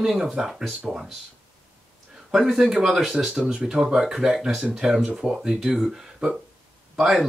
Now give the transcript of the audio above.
Of that response. When we think of other systems, we talk about correctness in terms of what they do, but by and